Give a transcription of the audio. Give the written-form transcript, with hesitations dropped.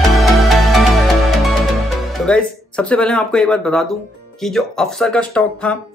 तो गाइस सबसे पहले मैं आपको एक बात बता दूं कि जो अफसर का स्टॉक था